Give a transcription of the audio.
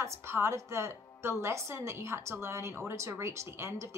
That's part of the lesson that you had to learn in order to reach the end of